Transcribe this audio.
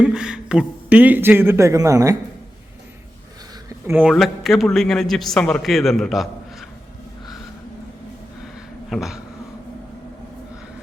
Putty ചെയ്തിട്ടേക്കുന്നതാണ്. മുകളിലൊക്കെ പുള്ളി ഇങ്ങനെ ജിപ്സം വർക്ക് ചെയ്തിട്ടുണ്ട് കേട്ടോ. കണ്ടാ.